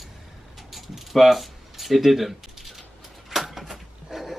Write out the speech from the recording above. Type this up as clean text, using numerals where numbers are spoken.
But it didn't.